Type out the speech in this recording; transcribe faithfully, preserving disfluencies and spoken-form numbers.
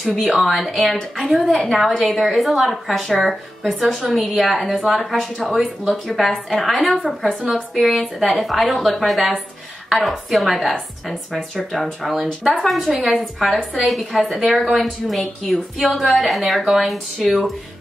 To be on. And I know that nowadays there is a lot of pressure with social media, and there's a lot of pressure to always look your best, and I know from personal experience that if I don't look my best, I don't feel my best, hence my strip down challenge. That's why I'm showing you guys these products today, because they are going to make you feel good and they are going to